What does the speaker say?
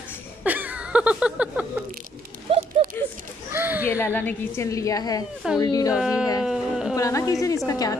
ये लाला ने किचन लिया है, ओल्डी डॉगी है, पुराना किचन इसका क्या।